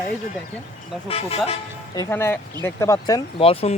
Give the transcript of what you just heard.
এই যে দেখেন দর্শক শ্রোতা, এখানে দেখতে পাচ্ছেন বল সুন্দর।